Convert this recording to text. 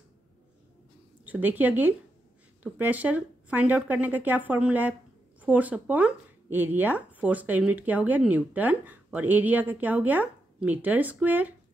सो देखिए अगेन, तो pressure find out करने का क्या फॉर्मूला है? Force upon area. Force का यूनिट क्या हो गया? न्यूटन, और एरिया का क्या हो गया? Metre square.